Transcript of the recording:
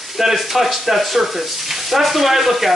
that has touched that surface. That's the way I look at